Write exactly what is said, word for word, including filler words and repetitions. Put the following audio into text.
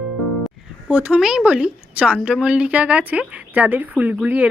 প্রথমেই বলি, চন্দ্রমল্লিকা গাছে যাদের ফুলগুলি।